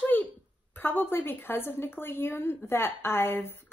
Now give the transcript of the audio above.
Probably because of Nicola Yoon that I've